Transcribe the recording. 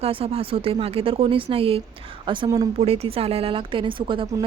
असा भास होतोय, मागे तर कोणीच नाही आहे, असं म्हणून पुढे ती चालायला लागते आणि सुखदा पुन्हा.